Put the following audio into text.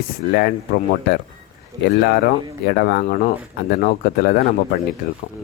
Land promoter எல்லாரும் இடம் வாங்கணும், அந்த நோக்கத்தில் தான் நம்ம பண்ணிகிட்டு இருக்கோம்.